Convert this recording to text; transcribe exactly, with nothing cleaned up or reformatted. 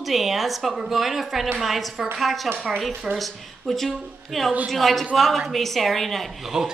Dance, but we're going to a friend of mine's for a cocktail party first. Would you, you know, would you like to go out with me Saturday night? The hotel.